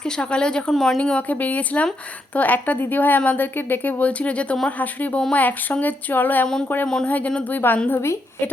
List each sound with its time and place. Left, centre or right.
0.0 s speech: centre
0.7 s speech: centre
0.9 s speech: left
1.3 s speech: left
4.0 s speech: left
7.9 s a woman's voice: left